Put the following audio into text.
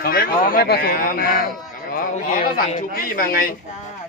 อ๋อไม่ประสงค์ออกนามอ๋อโอเค ก็สั่งชูปี้มาไง